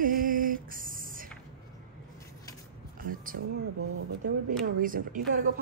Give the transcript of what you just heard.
Adorable, but there would be no reason for you gotta go.